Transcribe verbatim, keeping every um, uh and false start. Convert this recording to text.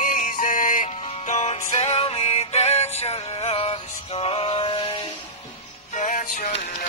Easy. Don't tell me that your love is gone. That your love.